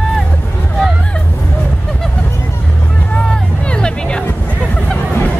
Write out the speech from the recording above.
Let me go.